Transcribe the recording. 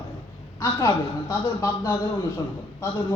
আকাবে মানে তাদের বাপদাদাদের অনুসরণ করো, তাদের।